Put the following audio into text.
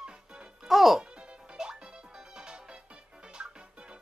Oh!